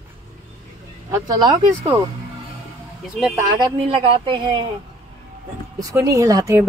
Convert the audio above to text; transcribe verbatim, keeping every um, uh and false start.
अब चलाओ किसको, इसमें ताकत नहीं लगाते हैं, इसको नहीं हिलाते हैं।